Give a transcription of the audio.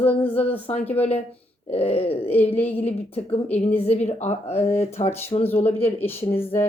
Bazılarınızda da sanki böyle evle ilgili bir takım evinizde bir tartışmanız olabilir eşinizle.